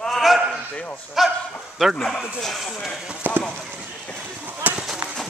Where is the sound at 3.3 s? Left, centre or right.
Right.